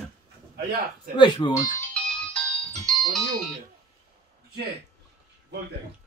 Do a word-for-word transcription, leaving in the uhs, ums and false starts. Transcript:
A ja chcę. Weź wyłącz. On nie umie. Gdzie? Wojtek.